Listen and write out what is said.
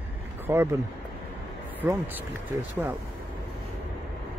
Carbon front splitter as well.